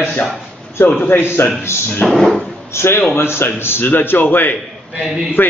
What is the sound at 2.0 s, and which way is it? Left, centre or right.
Speech, centre.